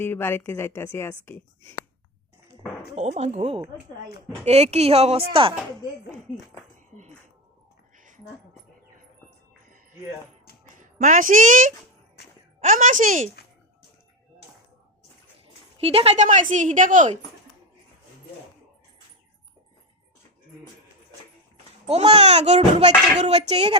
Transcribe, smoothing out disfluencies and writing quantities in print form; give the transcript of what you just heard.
বাড়িতে যাইতাছি আজকে। ও মা গো, এ কি অবস্থা! মাসি, ও মাসি, হিডা খাইতাম আইছি, হিডা কই? ও মা, গরু টরু বাচ্চা, গরু বাচ্চা ইয়ে।